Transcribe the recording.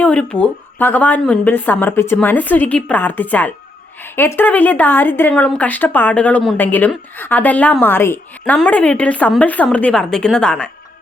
ഒരു പൂ ഭഗവാൻ മുൻപിൽ സമർപ്പിച്ച് മനസ്സൊരുക്കി പ്രാർത്ഥിച്ചാൽ എത്ര വലിയ ദാരിദ്ര്യങ്ങളും കഷ്ടപ്പാടുകളും ഉണ്ടെങ്കിലും അതെല്ലാം മാറി നമ്മുടെ വീട്ടിൽ സമ്പൽ സമൃദ്ധി വർദ്ധിക്കുന്നതാണ്.